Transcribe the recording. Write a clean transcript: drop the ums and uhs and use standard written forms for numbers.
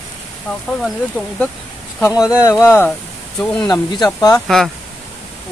A·kal manide jong·dik skangode ua jo·ong namgijapa. Ha.